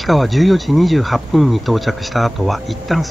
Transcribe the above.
川14時28分に到着した後は一旦。